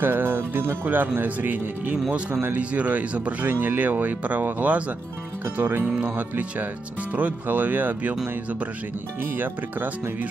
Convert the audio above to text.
Бинокулярное зрение, и мозг, анализируя изображение левого и правого глаза, которые немного отличаются, строит в голове объемное изображение, и я прекрасно вижу.